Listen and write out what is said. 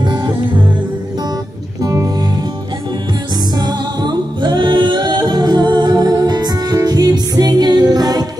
And the songbirds keep singing like